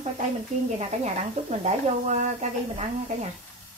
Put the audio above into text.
Khoai tây mình chiên vậy nè cả nhà, đặng chút mình để vô cà ri mình ăn nha cả nhà.